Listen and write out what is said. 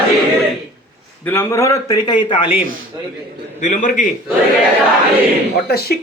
2 নম্বর হলো তরিকায়ে তালিম। 2 নম্বর কি? অর্থাৎ।